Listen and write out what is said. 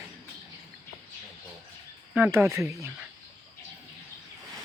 นอนต่อถืออีก